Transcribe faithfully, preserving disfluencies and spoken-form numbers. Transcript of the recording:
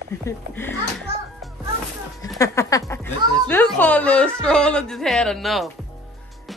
This poor little stroller just had enough.